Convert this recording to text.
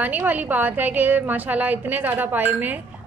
आने वाली बात है कि माशाल्लाह इतने ज़्यादा पाए में।